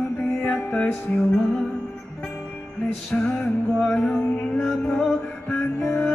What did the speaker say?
的一對笑話，你想過容納我，但一。